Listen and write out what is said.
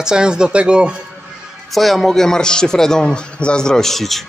Wracając do tego, co ja mogę Marszczyfredom zazdrościć.